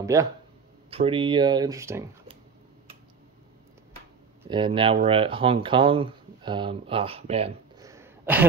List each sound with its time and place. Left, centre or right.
0.0 s speech: centre
4.5 s speech: centre
7.9 s a sound: centre